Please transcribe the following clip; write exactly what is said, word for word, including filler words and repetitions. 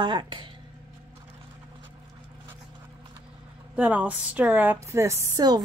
Then I'll stir up this silver.